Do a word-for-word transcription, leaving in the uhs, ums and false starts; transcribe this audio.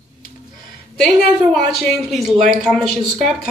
Thank you guys for watching. Please like, comment, share, subscribe.